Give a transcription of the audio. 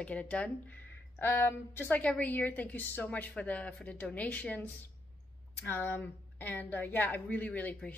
I get it done. Just like every year, thank you so much for the donations. Yeah, I really, really appreciate.